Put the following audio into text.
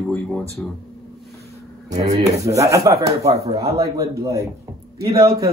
What you want to. Yeah. That's my favorite part for her. I like when, like, you know, because.